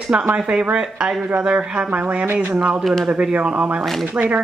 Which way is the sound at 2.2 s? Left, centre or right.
Right.